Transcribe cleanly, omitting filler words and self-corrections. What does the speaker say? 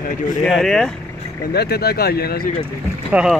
کہہ رہیا؟ کہندا ایتھے تک آئی جانا سی گڈی۔ ہاں۔